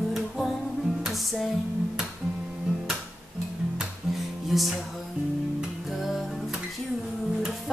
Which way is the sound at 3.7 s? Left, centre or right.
Centre.